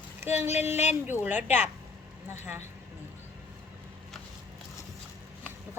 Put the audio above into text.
เครื่องเล่นๆอยู่แล้วดับนะคะนี่